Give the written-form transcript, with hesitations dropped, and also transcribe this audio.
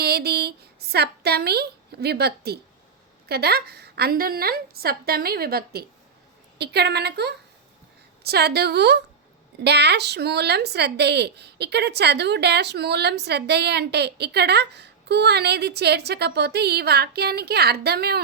ఏది? సప్తమి విభక్తి కదా. అందున్నన్ సప్తమి విభక్తి. ఇక్కడ మనకు చదువు డాష్ మూలం శ్రద్ధయే. ఇక్కడ చదువు డాష్ మూలం శ్రద్ధయే అంటే ఇక్కడ కు అనేది చేర్చకపోతే ఈ వాక్యానికి అర్థమే.